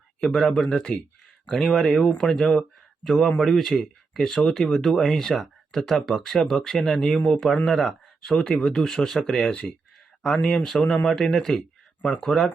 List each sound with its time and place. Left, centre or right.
0.2 s speech: centre
9.5 s speech: centre
10.2 s speech: centre